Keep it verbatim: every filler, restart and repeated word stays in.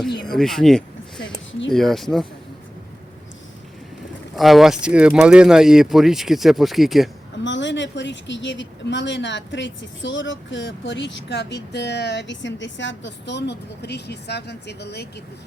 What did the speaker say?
Ні, ну, Річні. Це річні. Ясно. А у вас е, малина і порічки це по скільки? Малина і порічки є від малина тридцять сорок, е, порічка від е, вісімдесяти до ста, ну, двохрічні саджанці великі.